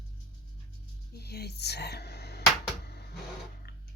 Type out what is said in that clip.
І яйце.